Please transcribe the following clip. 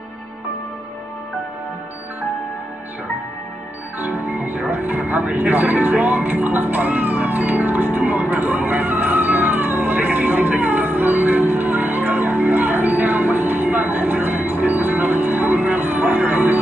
Sarah? Sarah? Sarah? Heart rate is dropping. Something's wrong. Postpartum eclampsia. Push 2 milligrams of lorazepam. Take it easy. Take it. Now 145. Push another 2 milligrams of.